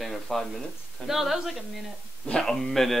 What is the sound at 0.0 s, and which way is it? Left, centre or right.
A woman's voice, centre.